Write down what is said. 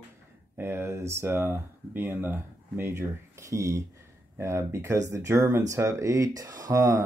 as being the major key, because the Germans have a ton